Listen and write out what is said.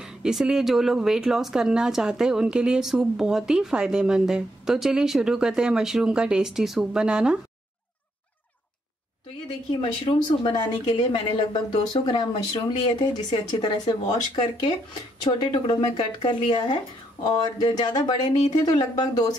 इसलिए जो लोग वेट लॉस करना चाहते हैं उनके लिए सूप बहुत ही फायदेमंद है। तो चलिए शुरू करते हैं मशरूम का टेस्टी सूप बनाना। तो ये देखिए, मशरूम सूप बनाने के लिए मैंने लगभग 200 ग्राम मशरूम लिए थे, जिसे अच्छी तरह से वॉश करके छोटे टुकड़ों में कट कर लिया है। और ज़्यादा बड़े नहीं थे तो लगभग 2 से